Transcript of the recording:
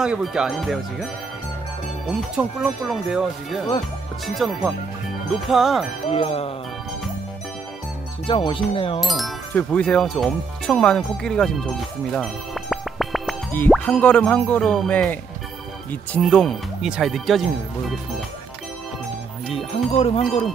하게 볼 게 아닌데요, 지금? 엄청 꿀렁꿀렁대요, 지금. 진짜 높아. 높아. 이야, 진짜 멋있네요. 저기 보이세요? 저 엄청 많은 코끼리가 지금 저기 있습니다. 이 한 걸음 한 걸음의 이 진동이 잘 느껴지는지 모르겠습니다. 이 한 걸음 한 걸음.